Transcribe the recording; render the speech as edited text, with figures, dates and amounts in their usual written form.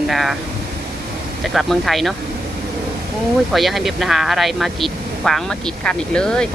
จะกลับเมืองไทยเนาะ โอ้ยขออย่าให้มีปัญหาอะไรมากีดขวางมากีดกันอีกเลย